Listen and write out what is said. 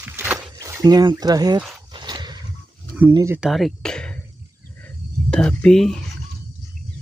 Ini yang terakhir. Ini ditarik. Tapi.